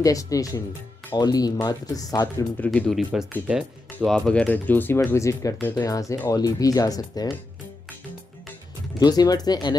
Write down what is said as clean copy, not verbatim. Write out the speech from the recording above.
Destination Auli मात्र 7 kilometre की दूरी पर स्थित है। तो आप अगर जोशीमठ विजिट करते हैं तो यहाँ से औली भी जा सकते हैं। जोशीमठ से NH